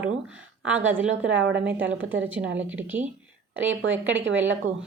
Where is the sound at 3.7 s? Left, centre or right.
Right.